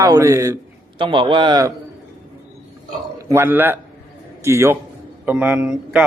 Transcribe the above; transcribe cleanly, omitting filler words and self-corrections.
นี่ต้องบอกว่า วันละกี่ยก ประมาณ